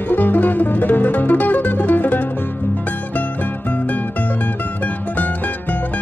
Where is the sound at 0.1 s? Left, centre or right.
Left.